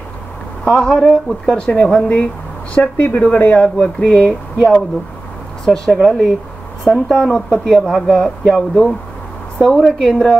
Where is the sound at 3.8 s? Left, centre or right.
Centre.